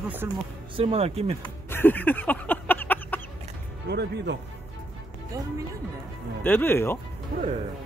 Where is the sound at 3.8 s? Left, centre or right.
Right.